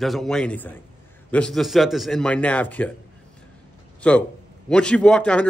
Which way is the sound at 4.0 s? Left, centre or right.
Centre.